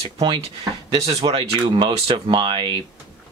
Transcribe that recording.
Point. This is what I do most of my